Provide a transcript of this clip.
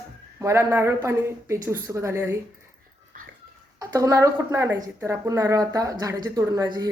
मला नारळ पाणी प्यायची उत्सुकता झाली आहे. आता नारळ कुठून आणायचे? तर आपण नारळ आता झाडाचे तोडण्याचे.